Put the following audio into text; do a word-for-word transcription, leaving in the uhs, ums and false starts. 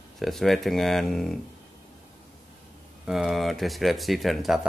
Sesuai dengan eh, deskripsi dan catatan.